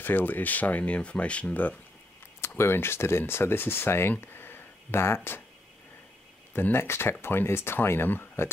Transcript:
Field is showing the information that we're interested in. So this is saying that the next checkpoint is Tyneham at